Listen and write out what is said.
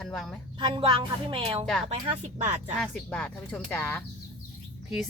พันวังไหม พันวังค่ะพี่แมว จ้ะ เอาไป50 บาทจ้ะ 50 บาทท่านผู้ชมจ๋าผี